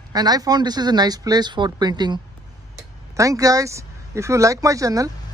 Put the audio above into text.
And I found this is a nice place for painting. Thanks guys. If you like my channel,